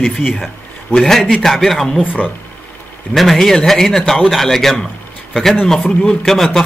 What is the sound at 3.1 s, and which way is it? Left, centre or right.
A man's voice, centre.